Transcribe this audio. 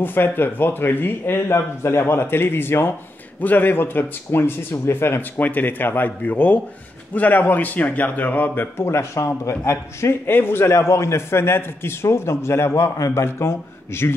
Vous faites votre lit et là, vous allez avoir la télévision. Vous avez votre petit coin ici si vous voulez faire un petit coin télétravail bureau. Vous allez avoir ici un garde-robe pour la chambre à coucher et vous allez avoir une fenêtre qui s'ouvre, donc vous allez avoir un balcon Juliette.